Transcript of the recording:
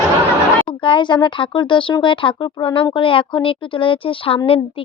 Guys, আমরা ঠাকুর দর্শন করে ঠাকুর প্রণাম করে এখন একটু চলে যাচ্ছি সামনের দিকে।